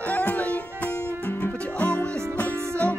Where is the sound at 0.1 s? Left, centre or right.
Left.